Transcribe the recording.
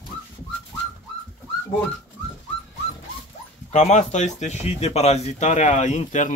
Bun. Cam asta este și deparazitarea internă.